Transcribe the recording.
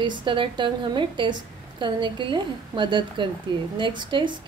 इस तरह टंग हमें टेस्ट करने के लिए मदद करती है। नेक्स्ट है।